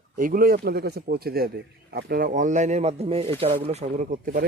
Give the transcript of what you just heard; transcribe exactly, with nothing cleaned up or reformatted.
এইগুলোই আপনাদের কাছে পৌঁছে দেওয়া হবে। আপনারা অনলাইনের মাধ্যমে এই চারাগুলো সংগ্রহ করতে পারেন।